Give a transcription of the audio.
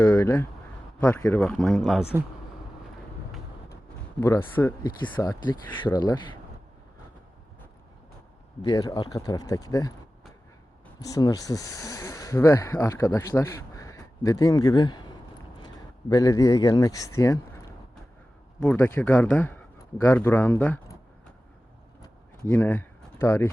Şöyle park yeri bakman lazım. Burası 2 saatlik şuralar. Diğer arka taraftaki de sınırsız. Ve arkadaşlar, dediğim gibi belediyeye gelmek isteyen buradaki gar durağında yine tarih.